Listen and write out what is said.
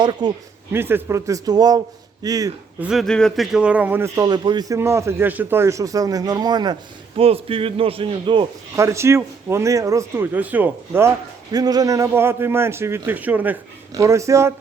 Місяць протестував, і з 9 кг вони стали по 18. Я вважаю, що все в них нормально. По співвідношенню до харчів вони ростуть. Ось, о, да? Він вже не набагато й менший від тих чорних поросят.